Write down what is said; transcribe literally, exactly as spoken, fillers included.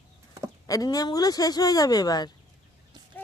অ্যাডিনিয়ামগুলো শেষ হয়ে যাবে এবার।